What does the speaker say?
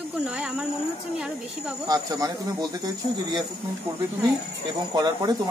নয়, আমার মনে হচ্ছে আমি আরো বেশি পাবো। আচ্ছা, মানে তুমি বলতে চাইছো যে রিঅ্যাসেসমেন্ট করবে তুমি এবং করার পরে তোমার।